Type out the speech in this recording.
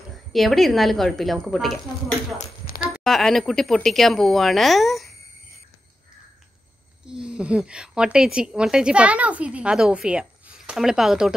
എവിടെ ഇരുന്നാലും കുഴപ്പമില്ല, നമുക്ക് പൊട്ടിക്കാം. അനുക്കുട്ടി പൊട്ടിക്കാൻ പോവാണ്. മൊട്ടേച്ചി അത് ഓഫ് ചെയ്യാം. നമ്മളിപ്പോൾ അകത്തോട്ട്.